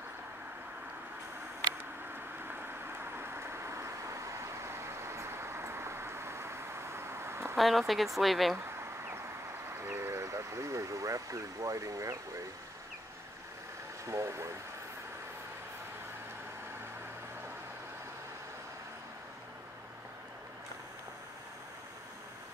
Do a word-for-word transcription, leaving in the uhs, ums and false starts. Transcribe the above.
I don't think it's leaving. And I believe there's a raptor gliding that way. Small one.